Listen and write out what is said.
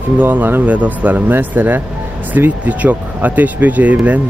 Doğanlarım ve dostlarım, ben sizlere Svitliçok ateş böceği bilen.